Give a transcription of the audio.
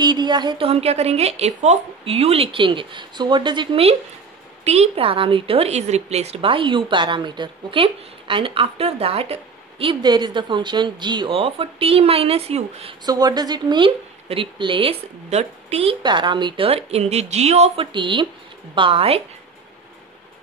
T दिया है तो हम क्या करेंगे, F of you लिखेंगे। So what does it mean? T parameter is replaced by u parameter. Okay, and after that if there is the function g of t minus u, so what does it mean? Replace the t parameter in the g of t by